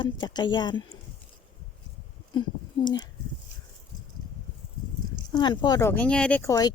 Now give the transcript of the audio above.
จักรยาน เนี่ย หันพ่อดอกง่ายๆได้คอย